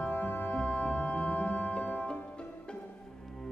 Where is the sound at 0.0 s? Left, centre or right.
Left.